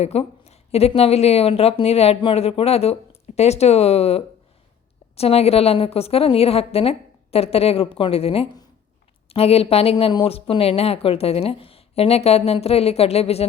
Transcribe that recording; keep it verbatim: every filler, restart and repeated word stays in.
ಬೇಕು. ಇದಕ್ಕೆ ನಾವಿಲ್ಲಿ ಒಂದು ಡ್ರಾಪ್ ನೀರು ಆ್ಯಡ್ ಮಾಡಿದ್ರು ಕೂಡ ಅದು ಟೇಸ್ಟು ಚೆನ್ನಾಗಿರಲ್ಲ ಅನ್ನೋಕ್ಕೋಸ್ಕರ ನೀರು ಹಾಕ್ದೇ ತರ್ತರಿಯಾಗಿ ರುಬ್ಕೊಂಡಿದ್ದೀನಿ. ಹಾಗೆ ಇಲ್ಲಿ ಪ್ಯಾನಿಗೆ ನಾನು ಮೂರು ಸ್ಪೂನ್ ಎಣ್ಣೆ ಹಾಕ್ಕೊಳ್ತಾ ಇದ್ದೀನಿ. ಎಣ್ಣೆ ಕಾದ ನಂತರ ಇಲ್ಲಿ ಕಡಲೆ ಬೀಜ.